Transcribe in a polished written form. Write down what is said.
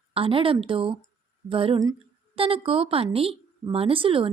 అనడంతో వరుణ్ తన కోపాన్ని మనసులోనే.